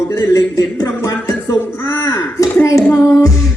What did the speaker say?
จะได้เล็งเห็นรางวัลอันทรงค่า ไกรทอง